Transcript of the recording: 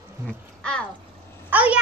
Oh. Oh yeah.